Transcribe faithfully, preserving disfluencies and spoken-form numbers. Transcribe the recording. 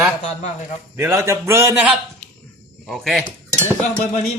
ทานมากเลยครับ เดี๋ยวเราจะ burn นะครับ โอเค เดี๋ยวเบอร์นี้